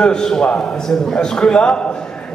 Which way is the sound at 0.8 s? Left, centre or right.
Centre.